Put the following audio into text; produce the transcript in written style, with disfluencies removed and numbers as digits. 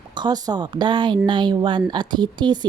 ข้อสอบได้ในวันอาทิตย์ที่